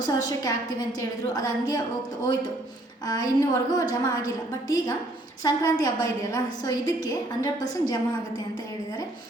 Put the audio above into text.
ಹೊಸ ವರ್ಷಕ್ಕೆ ಹಾಕ್ತೀವಿ ಅಂತ ಹೇಳಿದ್ರು. ಅದು ಹಂಗೆ ಹೋಯ್ತು, ಇನ್ನೂವರೆಗೂ ಜಮಾ ಆಗಿಲ್ಲ. ಬಟ್ ಈಗ ಸಂಕ್ರಾಂತಿ ಹಬ್ಬ ಇದೆಯಲ್ಲ, ಸೊ ಇದಕ್ಕೆ 100% ಜಮಾ ಆಗುತ್ತೆ ಅಂತ ಹೇಳಿದ್ದಾರೆ.